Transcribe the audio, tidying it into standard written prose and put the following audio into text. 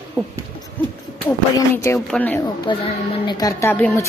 ऊपर या नीचे, ऊपर नहीं, ऊपर जाने मन नहीं करता अभी मुझे।